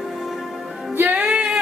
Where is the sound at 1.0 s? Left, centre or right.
Right.